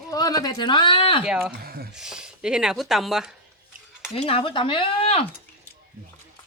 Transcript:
โอ้ยมาเผ็ดเถอะเนาะ เดี๋ยว เดี๋ยวเห็นหน้าผู้ตำบ่ เห็นหน้าผู้ตำเอง